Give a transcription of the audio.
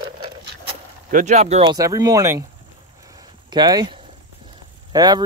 Good job, girls, every morning. Okay? Every